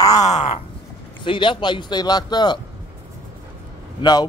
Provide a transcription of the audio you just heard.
See, that's why you stay locked up. No.